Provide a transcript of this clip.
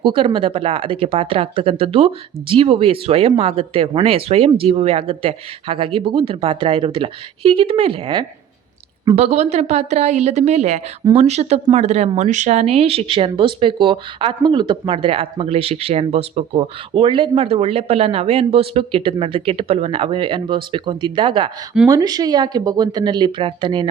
ಕುಕರ್ಮದ ಫಲ ಅದಕ್ಕೆ ಪಾತ್ರ ಆಗ್ತಕ್ಕಂಥದ್ದು ಜೀವವೇ ಸ್ವಯಂ ಆಗುತ್ತೆ, ಹೊಣೆ ಸ್ವಯಂ ಜೀವವೇ ಆಗುತ್ತೆ. ಹಾಗಾಗಿ ಭಗವಂತನ ಪಾತ್ರ ಇರೋದಿಲ್ಲ. ಹೀಗಿದ್ದ ಮೇಲೆ ಭಗವಂತನ ಪಾತ್ರ ಇಲ್ಲದ ಮೇಲೆ ಮನುಷ್ಯ ತಪ್ಪು ಮಾಡಿದ್ರೆ ಮನುಷ್ಯನೇ ಶಿಕ್ಷೆ ಅನುಭವಿಸ್ಬೇಕು, ಆತ್ಮಗಳು ತಪ್ಪು ಮಾಡಿದ್ರೆ ಆತ್ಮಗಳೇ ಶಿಕ್ಷೆ ಅನುಭವಿಸ್ಬೇಕು. ಒಳ್ಳೇದು ಮಾಡಿದ್ರೆ ಒಳ್ಳೆ ಫಲ ನಾವೇ ಅನುಭವಿಸ್ಬೇಕು, ಕೆಟ್ಟದ್ದು ಮಾಡಿದ್ರೆ ಕೆಟ್ಟ ಫಲವನ್ನು ಅವೇ ಅನುಭವಿಸ್ಬೇಕು ಅಂತಿದ್ದಾಗ ಮನುಷ್ಯ ಯಾಕೆ ಭಗವಂತನಲ್ಲಿ ಪ್ರಾರ್ಥನೆಯನ್ನು